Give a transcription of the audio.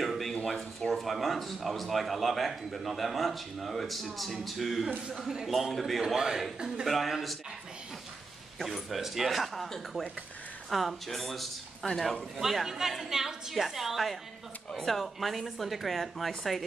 Of being away for 4 or 5 months. I was like, I love acting, but not that much, you know. It seemed too long to be away. But I understand. You were first, yes. Quick. Journalist. I know. Photographer. Why don't you guys announce yourselves? Yes, I am. And before So my name is Linda Grant. My site